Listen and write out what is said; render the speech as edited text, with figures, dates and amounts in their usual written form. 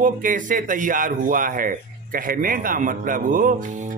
वो कैसे तैयार हुआ है। कहने का मतलब।